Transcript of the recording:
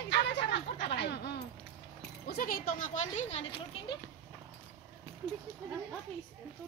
Ano sa mga kurta balay? Unsa kay ito nga kuan di nga networking di? Okay.